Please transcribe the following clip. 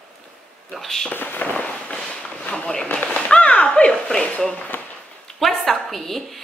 Blush, amore mio. Ah, poi ho preso questa qui.